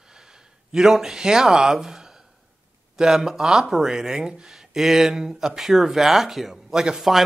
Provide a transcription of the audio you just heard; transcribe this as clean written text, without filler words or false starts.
You don't have them operating in a pure vacuum, like a